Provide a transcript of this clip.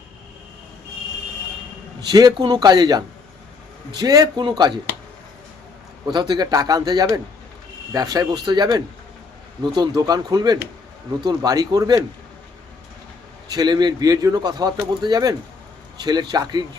যে কোনো কাজে যান, যে কোনো কাজে, কোথাও থেকে টাকা আনতে যাবেন, ব্যবসায় বসতে যাবেন, নতুন দোকান খুলবেন, নতুন বাড়ি করবেন, ছেলে মেয়ের বিয়ের জন্য কথাবার্তা বলতে যাবেন, ছেলের চাকরির।